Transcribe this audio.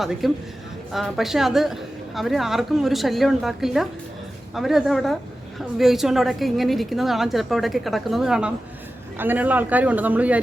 സാധിക്കും. പക്ഷേ അത് അവർ ആർക്കും ഒരു ശല്യം ഉണ്ടാക്കില്ല. അവരതവിടെ ഉപയോഗിച്ചുകൊണ്ട് അവിടെയൊക്കെ ഇങ്ങനെ ഇരിക്കുന്നത് കാണാം, ചിലപ്പോൾ അവിടെയൊക്കെ കിടക്കുന്നത് കാണാം. അങ്ങനെയുള്ള ആൾക്കാരുമുണ്ട്. നമ്മൾ വിചാരിക്കും.